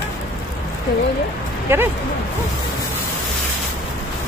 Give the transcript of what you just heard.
¿Querés?